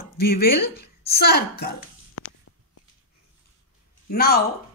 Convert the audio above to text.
We will circle. Now